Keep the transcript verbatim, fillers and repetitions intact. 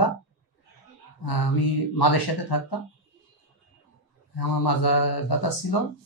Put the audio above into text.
আমি মালয়েশিয়াতে থাকতাম, আমার মাজা ব্যথা ছিল।